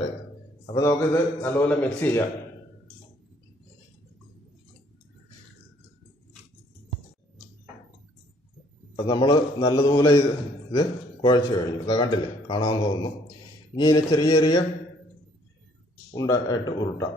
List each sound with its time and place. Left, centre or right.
0.7 s a man's voice: centre
8.9 s a man's voice: centre
16.1 s a man's voice: centre